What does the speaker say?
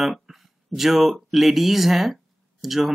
जो लेडीज हैं, जो।